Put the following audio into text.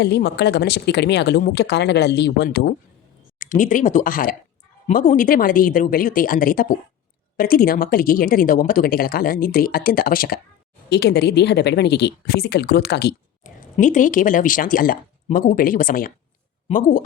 ಅಲ್ಲಿ ಮಕ್ಕಳ ಗಮನಶಕ್ತಿ ಕಡಿಮೆಯಾಗಲು ಮುಖ್ಯ ಕಾರಣಗಳಲ್ಲಿ ಒಂದು ನಿದ್ರೆ ಮತ್ತು ಆಹಾರ. ಮಗು ನಿದ್ರೆ ಮಾಡದೇ ಇದ್ದರೂ ಬೆಳೆಯುತ್ತೆ ಅಂದರೆ ತಪ್ಪು. ಪ್ರತಿದಿನ ಮಕ್ಕಳಿಗೆ 8ರಿಂದ 9 ಗಂಟೆಗಳ ಕಾಲ ನಿದ್ರೆ ಅತ್ಯಂತ ಅವಶ್ಯಕ. ಏಕೆಂದರೆ ದೇಹದ ಬೆಳವಣಿಗೆಗೆ, ಫಿಸಿಕಲ್ ಗ್ರೋತ್ಗಾಗಿ. ನಿದ್ರೆ ಕೇವಲ ವಿಶ್ರಾಂತಿ ಅಲ್ಲ, ಮಗು ಬೆಳೆಯುವ ಸಮಯ. ಮಗು.